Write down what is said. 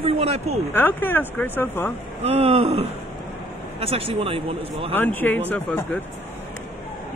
Every one I pull. Okay, that's great so far. Oh, that's actually one I want as well. Unchained so far is good.